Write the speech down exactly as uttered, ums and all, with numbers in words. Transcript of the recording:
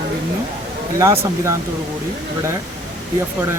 ഇന്ന് എല്ലാ സംവിധാനത്തോടു കൂടി ഇവിടെ ഡി എഫ് ഒയുടെ.